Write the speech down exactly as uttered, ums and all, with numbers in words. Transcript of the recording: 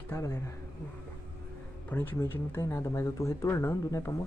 Tá, galera? Aparentemente não tem nada, mas eu tô retornando, né, pra mostrar.